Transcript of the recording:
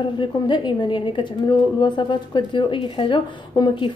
لكم دائما، يعني كتعملوا الوصفات وكديروا اي حاجة وما.